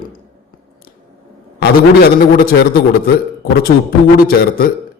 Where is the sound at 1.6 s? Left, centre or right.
Left.